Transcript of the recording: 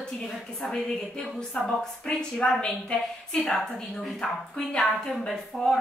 Perché sapete che Degustabox principalmente si tratta di novità, quindi anche un bel form.